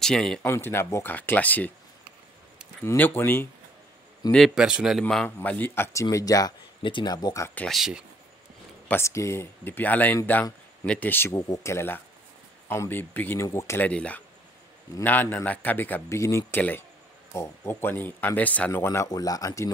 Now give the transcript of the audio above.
Tiɲɛ ye, anw tɛna bɔ k'a clasher. Ne kɔni, ne personnellement, Mali Actu Media, ne tɛna bɔ k'a clasher, parce que depuis Ala ye n dan, ne tɛ Chico ko kɛlɛ la. Anw bɛ Bigini ko kɛlɛ de la. N'a nana k'a bɛ ka Bigini kɛlɛ, ɔ o kɔni, an bɛ sa ɲɔgɔn na o la, an tɛ.